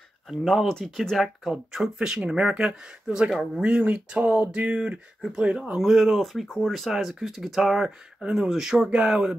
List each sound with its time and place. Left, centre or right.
0.3 s speech: centre
3.6 s speech: right